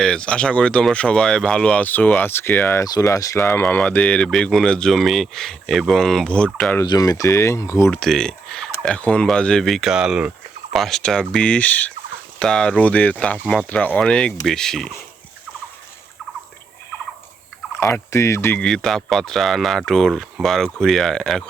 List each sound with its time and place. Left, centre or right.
0.0 s speech: centre
2.8 s speech: left
3.4 s speech: left
7.0 s speech: left
7.9 s speech: centre
10.7 s speech: centre
12.7 s speech: centre
17.9 s speech: left
18.6 s speech: centre